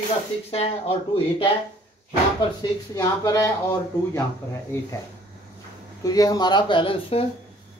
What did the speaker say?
6 है और 2 8 है, यहाँ पर 6 यहाँ पर है और 2 यहाँ पर है, 8 है। तो ये हमारा बैलेंस।